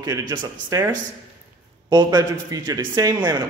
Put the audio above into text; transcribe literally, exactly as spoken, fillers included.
Located just up the stairs. Both bedrooms feature the same laminate.